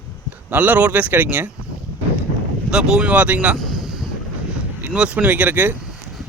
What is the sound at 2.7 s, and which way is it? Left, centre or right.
Speech, centre.